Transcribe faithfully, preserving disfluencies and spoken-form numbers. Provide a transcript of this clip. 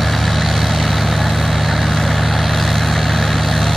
(no speech)